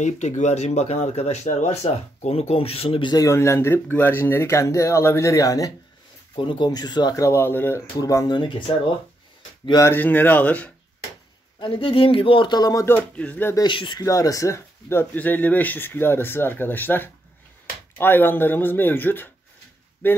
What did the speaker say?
De güvercin bakan arkadaşlar varsa konu komşusunu bize yönlendirip güvercinleri kendi alabilir yani. Konu komşusu akrabaları kurbanlığını keser, o güvercinleri alır. Hani dediğim gibi ortalama 400 ile 500 kilo arası, 450-500 kilo arası arkadaşlar. Hayvanlarımız mevcut.